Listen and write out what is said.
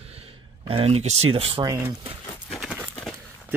And then you can see the frame.